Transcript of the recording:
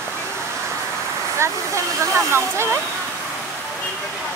रातिको टाइममा झन् राम्रो आउँछ है भाइ।